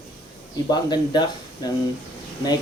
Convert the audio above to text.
Iba ang ganda ng Nike.